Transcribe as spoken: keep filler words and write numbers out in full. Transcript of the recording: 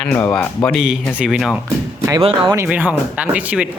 นแบบว่าบ่ดีจังซี่พี่น้องให้เบิ่งเอานี่พี่น้องตามติดชีวิต.